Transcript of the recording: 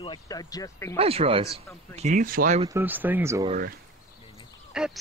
Like digesting my I just realized, can you fly with those things, or? At